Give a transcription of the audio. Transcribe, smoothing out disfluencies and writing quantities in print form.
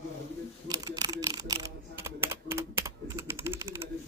You mentioned to us yesterday you spent a lot of time with that group. It's a position that is